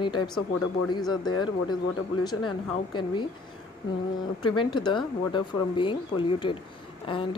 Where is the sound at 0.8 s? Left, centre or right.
Centre.